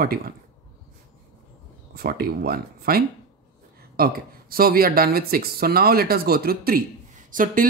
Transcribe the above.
41. 41. Fine. Okay. So we are done with 6. So now let us go through 3. So till